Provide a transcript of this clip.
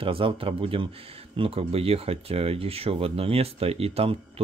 Завтра будем, ну, как бы ехать еще в одно место, и там